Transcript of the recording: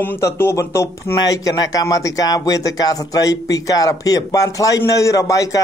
ទទួលបន្ទុកផ្នែកគណៈកម្មាធិការវេទិកាស្ត្រីពិការភាព បានថ្លែងនៅរបាយការណ៍។